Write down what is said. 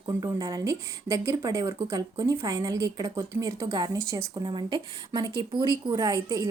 కలుపుకుంటూ ఉండాలండి. దగ్గర పడే వరకు కలుపుకొని ఫైనల్గా ఇక్కడ కొత్తిమీరతో గార్నిష్ చేసుకున్నామంటే మనకి పూరీ కూర అయితే ఇలా.